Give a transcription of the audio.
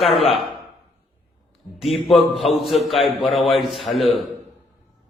सरकारला दीपक भाऊचं काय बरं वाईट झालं.